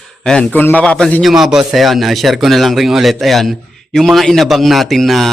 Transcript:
Ayan, kung mapapansin nyo mga boss, ayan, share ko na lang rin ulit. Ayan, yung mga inabang natin na